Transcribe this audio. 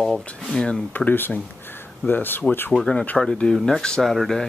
Involved in producing this, which we're going to try to do next Saturday.